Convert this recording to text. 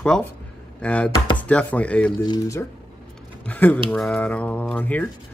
12. It's definitely a loser. Moving right on here.